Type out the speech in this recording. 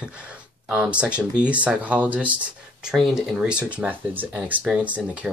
Section B, psychologist trained in research methods and experienced in the care.